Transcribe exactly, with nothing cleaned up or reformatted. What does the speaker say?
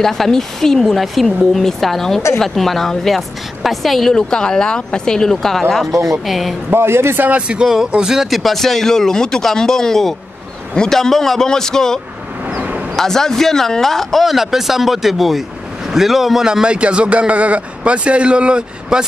La famille fimbu na fimbu, bomesana nango, Eva Tumba na Anvers, Patient Ilolo Karalar, Patient Ilolo Karalar. Mbongo. Eh. Bon, yebisanga sikoyo, ozwi neti Patient Ilolo, mutuka mbongo, moto ya mbongo abongo. Sikoyo aza vie na nga oyo napesa mbote boye. Lelo omona Mike azoganga kaka Patient Ilolo.